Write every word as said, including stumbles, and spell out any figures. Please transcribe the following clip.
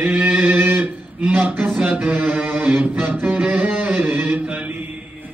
मकसद फख्रे।